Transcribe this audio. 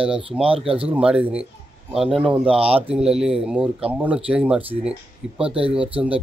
ನಾನು ಸುಮಾರು ಕೆಲಸಗಳು ಮಾಡಿದ್ದೀನಿ. ಮೊನ್ನೆನೂ ಒಂದು 6 ತಿಂಗಳಲ್ಲಿ 3 ಕಂಬನೂ ಚೇಂಜ್ ಮಾಡಿಸಿದ್ದೀನಿ. 25 ವರ್ಷದಿಂದ.